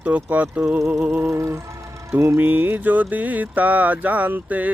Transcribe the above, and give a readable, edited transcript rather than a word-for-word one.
কত, তুমি যদি তা জানতে।